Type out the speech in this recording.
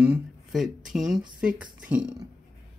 15, 16.